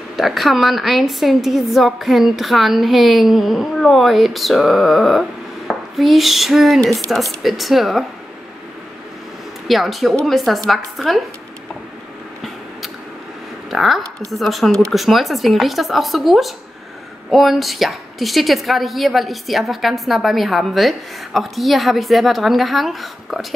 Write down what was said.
Da kann man einzeln die Socken dranhängen. Leute, wie schön ist das bitte? Ja, und hier oben ist das Wachs drin. Da, das ist auch schon gut geschmolzen, deswegen riecht das auch so gut. Und ja, die steht jetzt gerade hier, weil ich sie einfach ganz nah bei mir haben will. Auch die hier habe ich selber dran gehangen. Oh Gott,